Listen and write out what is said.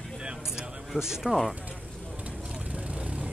The start.